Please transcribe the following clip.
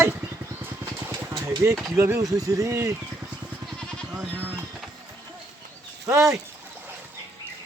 রে কিভাবে উঠেছে রে। হায় হায়।